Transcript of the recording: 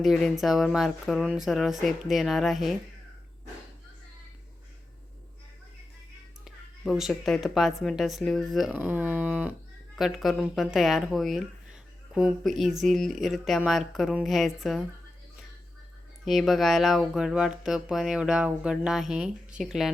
1.5 इंचावर mark करून सरळ सेप देणार आहे. बघू शकता इथं 5 मिनटात स्लीव्ज कट करून पण तयार होईल. खूप इझीरित्या मार्क करून घ्यायचं. हे बघायला अवघड वाटतं पण एवढं अवघड नाही शिकल्या.